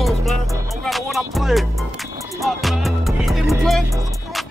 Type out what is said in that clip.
Man. No matter what I'm playing. You see me play?